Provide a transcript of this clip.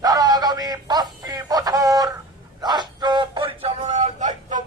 তারা আগামী 5টি বছর রাষ্ট্র পরিচালনার দায়িত্ব।